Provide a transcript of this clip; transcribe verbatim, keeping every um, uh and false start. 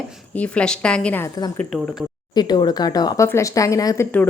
ഈ ഫ്ലഷ് ടാങ്കിനകത്ത് നമുക്ക് ഇട്ട് കൊടുക്കാം ഇട്ട് കൊടുക്കാം കേട്ടോ. അപ്പോൾ ഫ്ലഷ് ടാങ്കിനകത്ത് ഇട്ട്.